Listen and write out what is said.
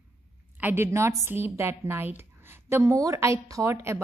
I did not sleep that night. The more I thought about